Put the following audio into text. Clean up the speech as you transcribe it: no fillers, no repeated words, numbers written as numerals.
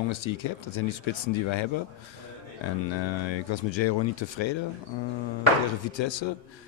Jongens die ik heb, dat zijn die spitsen die we hebben. En ik was met Jairo niet tevreden tegen Vitesse.